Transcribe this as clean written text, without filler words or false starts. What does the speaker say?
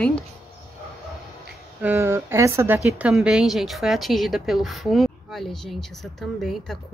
Essa daqui também, gente, foi atingida pelo fungo. Olha, gente, essa também tá com